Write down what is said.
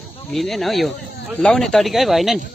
मिलेन हौ, यो लाउने तरिकै भएन नि।